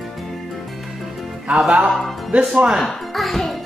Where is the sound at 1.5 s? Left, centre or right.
Right.